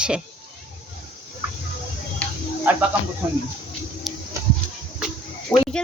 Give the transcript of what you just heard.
Arpakam Kuthumi.